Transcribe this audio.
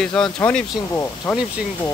전입신고.